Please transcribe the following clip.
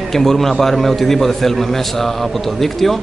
Και μπορούμε να πάρουμε οτιδήποτε θέλουμε μέσα από το δίκτυο.